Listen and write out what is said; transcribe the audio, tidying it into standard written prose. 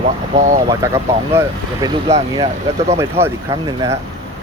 พอออกมาจากกระป๋องก็จะเป็นรูปร่างอย่างนี้นะแล้วจะต้องไปทอดอีกครั้งหนึ่งนะฮะ